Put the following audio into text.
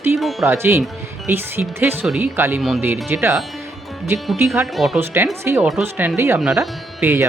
অতীব প্রাচীন এই সিদ্ধেশ্বরী কালী মন্দির, যেটা যে কুটিঘাট অটো স্ট্যান্ড, সেই অটো স্ট্যান্ডেই আপনারা পেয়ে যাবেন।